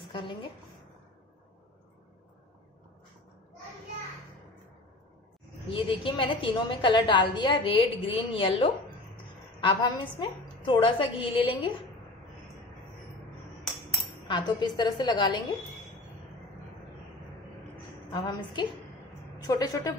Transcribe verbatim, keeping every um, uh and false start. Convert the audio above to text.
कर लेंगे। ये देखिए मैंने तीनों में कलर डाल दिया, red, green, yellow. अब हम इसमें थोड़ा सा घी ले लेंगे, हाथों पे इस तरह से लगा लेंगे। अब हम इसके छोटे छोटे।